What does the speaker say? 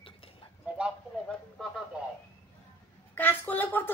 কাজ করলে কত দেয়? কাজ করলে কত?